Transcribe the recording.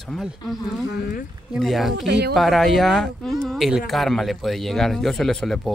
Mal. De aquí para allá, el karma le puede llegar. Yo solo eso le puedo.